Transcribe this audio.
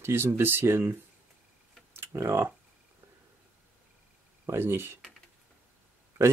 Die ist ein bisschen, ja, weiß nicht.